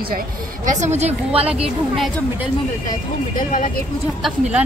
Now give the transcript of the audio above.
जाए। वैसे मुझे वो वाला गेट ढूंढना है जो मिडल में मिलता है, तो वो मिडल वाला गेट मुझे अब तक मिला।